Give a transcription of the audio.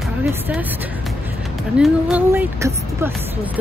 August Est. Running a little late because the bus was